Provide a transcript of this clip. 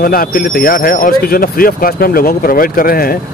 है ना आपके लिए तैयार है और इसको जो है ना free of cost में हम लोगों को प्रोवाइड कर रहे हैं।